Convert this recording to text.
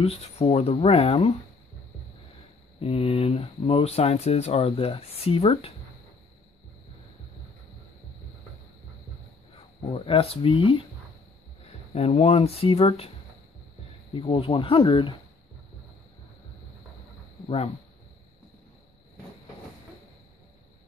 Used for the rem in most sciences are the sievert or SV, and 1 sievert equals 100 rem.